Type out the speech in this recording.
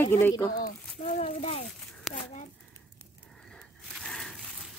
Ginoy ko. Mama, day.